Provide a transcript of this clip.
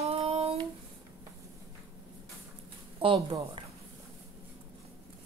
Obor.